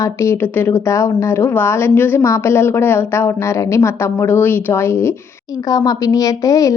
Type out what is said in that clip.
అటు ఇటు తిరుగుతూ ఉన్నారు. వాళ్ళని చూసి మా పిల్లలు కూడా వెళ్తూ ఉన్నారండి, మా తమ్ముడు, ఈ జాయ్. ఇంకా మా పిన్ని అయితే.